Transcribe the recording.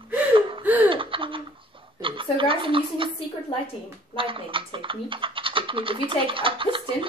So guys, I'm using a secret lightning technique. If you take a piston.